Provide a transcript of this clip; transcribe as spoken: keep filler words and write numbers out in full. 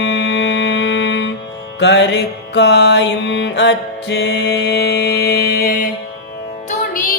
கருக்காயும் அச்சு. துணி.